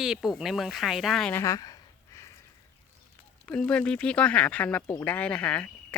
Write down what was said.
ปลูกในเมืองไทยได้นะคะ เพื่อนๆพี่ๆก็หาพันธุ์มาปลูกได้นะคะ